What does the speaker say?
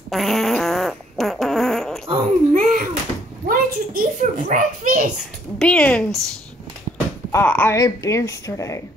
Oh man, what did you eat for breakfast? Beans. I ate beans today.